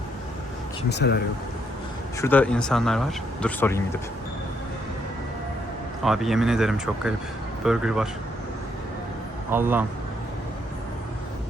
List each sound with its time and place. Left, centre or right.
0.9 s speech: left
2.2 s speech: centre
6.1 s speech: centre
9.5 s speech: centre